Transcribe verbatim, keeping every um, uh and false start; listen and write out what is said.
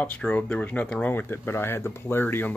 Strobe, there was nothing wrong with it, but I had the polarity on the